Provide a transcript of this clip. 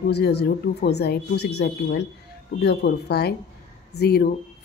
2 0 0, 2 4 8, 2 6 12, 2 2 4 5 0.